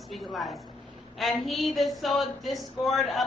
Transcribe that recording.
Speaketh lies. And he that soweth discord.